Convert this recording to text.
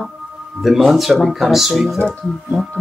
The mantra becomes sweeter. Molto.